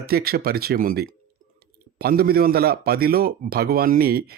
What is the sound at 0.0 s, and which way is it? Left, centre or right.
Speech, right.